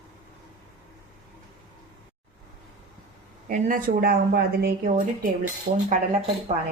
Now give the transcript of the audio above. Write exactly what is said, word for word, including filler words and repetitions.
എണ്ണ ചൂടാകുമ്പോൾ അതിലേക്ക് ഒരു ടേബിൾ സ്പൂൺ കടലപ്പരിപ്പാണ്.